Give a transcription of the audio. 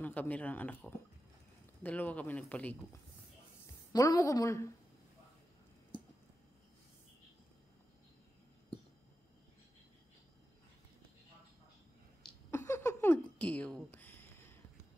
Ng kamera ng anak ko. Dalawa kami nagpaligo. Mul mo ko mul. Cute.